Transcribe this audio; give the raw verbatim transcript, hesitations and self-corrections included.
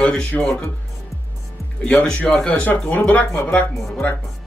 Yarışıyor arka- yarışıyor arkadaşlar. Onu bırakma, bırakma onu, bırakma.